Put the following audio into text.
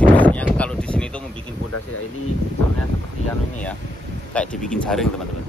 Yang kalau di sini tuh membuat pondasi ini bentuknya seperti yang ini ya, kayak dibikin jaring teman-teman.